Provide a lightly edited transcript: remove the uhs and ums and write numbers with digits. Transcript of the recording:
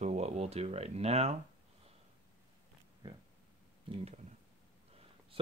What we'll do right now. Yeah, you can go now.